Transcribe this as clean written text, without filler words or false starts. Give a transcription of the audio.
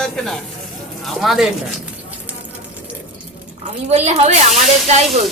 না, আমাদের না। আমি বললে হবে, আমাদেরটাই বলতে।